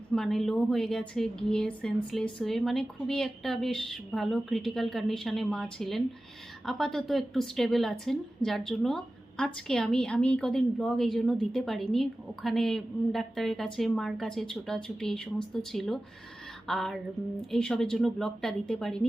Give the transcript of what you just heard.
মানে লো হয়ে গেছে, গিয়ে সেন্সলেস হয়ে, মানে খুবই একটা বেশ ভালো ক্রিটিক্যাল কন্ডিশনে মা ছিলেন। আপাতত একটু স্টেবল আছেন, যার জন্য আজকে আমি এই কদিন ব্লগ এই জন্য দিতে পারিনি। ওখানে ডাক্তারের কাছে, মার কাছে ছোটাছুটি এই সমস্ত ছিল, আর এইসবের জন্য ব্লগটা দিতে পারিনি।